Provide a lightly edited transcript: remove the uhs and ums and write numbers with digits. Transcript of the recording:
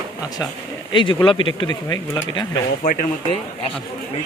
আচ্ছা, এই যে গোলাপিটা একটু দেখি ভাই, গোলাপিটা। এটা অফ হোয়াইটের মধ্যে।